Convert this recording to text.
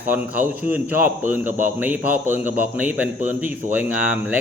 คนเขาชื่นชอบปืนกระบอกนี้เพราะปืนกระบอกนี้เป็นปืนที่สวยงามและ